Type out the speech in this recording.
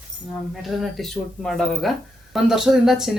Maternity shoot ಮಾಡೋವಾಗ. ಒಂದು ವರ್ಷದಿಂದ.